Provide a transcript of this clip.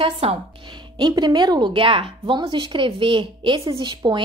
Em primeiro lugar, vamos escrever esses expoentes.